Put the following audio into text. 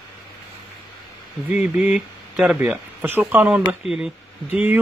VB تربيع. فشو القانون بحكي لي؟ du.